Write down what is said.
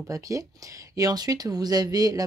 Papier. Et ensuite, vous avez la